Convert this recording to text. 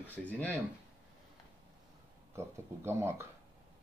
Их соединяем, как такой гамак.